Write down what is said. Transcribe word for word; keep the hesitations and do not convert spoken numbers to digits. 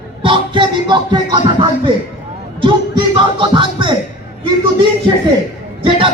পক্ষে বিপক্ষে কথা থাকবে, যুক্তি তর্ক থাকবে, কিন্তু দিন শেষে যেটা।